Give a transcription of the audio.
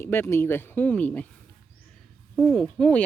แบบนี้เลยหู้มีไหม หู้